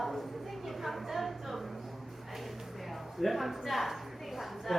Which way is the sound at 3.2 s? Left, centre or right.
Centre.